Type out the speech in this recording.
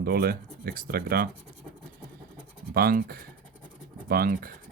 Dole ekstra gra. Bank, bank.